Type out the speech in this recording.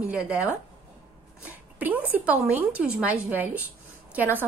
Dela, principalmente os mais velhos, que a nossa